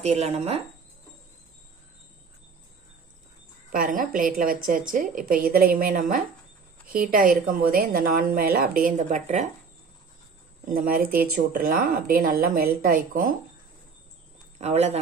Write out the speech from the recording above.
தீரலாம் நம்ம. பாருங்கள், பிளேட்டில் வச்சாச்சு. இப்போ இதுலையுமே நம்ம ஹீட்டாக இருக்கும் போதே இந்த நான் மேலே அப்படியே இந்த பட்டரை இந்த மாதிரி தேய்ச்சி விட்டுறலாம். அப்படியே நல்லா மெல்ட் ஆகிக்கும். அவ்வளோதான்.